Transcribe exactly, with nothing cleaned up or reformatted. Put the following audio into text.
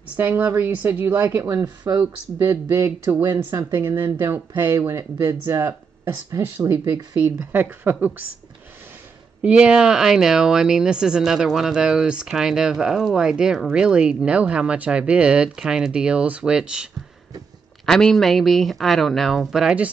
Stanglover, you said you like it when folks bid big to win something and then don't pay when it bids up, especially big feedback folks. Yeah, I know. I mean, this is another one of those kind of, oh, I didn't really know how much I bid kind of deals, which, I mean, maybe, I don't know. But I just